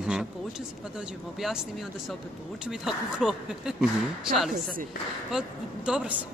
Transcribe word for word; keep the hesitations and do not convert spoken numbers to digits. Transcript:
Povučem se pa dođem, objasnim i onda se opet povučem i tako u krug. Šalim se. Pa dobro sam.